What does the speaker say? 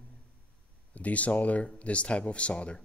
Desolder this type of solder.